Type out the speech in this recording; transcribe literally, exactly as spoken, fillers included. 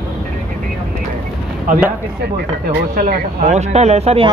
अब यहाँ किससे बोल सकते हैं? हॉस्टल हॉस्टल है सर यहाँ।